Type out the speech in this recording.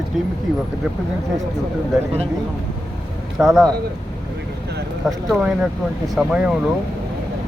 టీంకి ఒక రిప్రజెంటేషన్ ఇవ్వడం జరిగింది. చాలా కష్టమైనటువంటి సమయంలో.